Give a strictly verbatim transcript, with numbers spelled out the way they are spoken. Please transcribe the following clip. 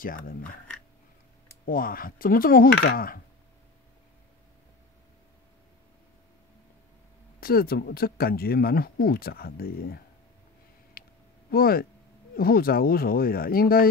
假的嘛。哇，怎么这么复杂？这怎么这感觉蛮复杂的耶？不过复杂无所谓啦，应该。